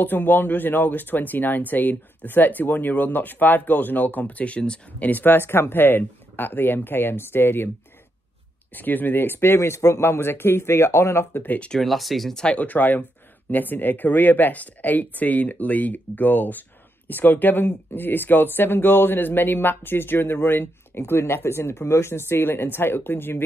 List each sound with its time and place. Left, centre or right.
0.0 s speech: left
8.7 s speech: left
11.8 s speech: centre
12.5 s speech: left
21.0 s speech: left